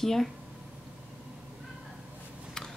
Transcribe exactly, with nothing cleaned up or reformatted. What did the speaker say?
Here.